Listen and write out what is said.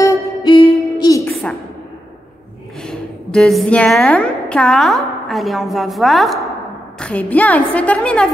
E, U, X. Deuxième cas, allez, on va voir. Très bien, il se termine.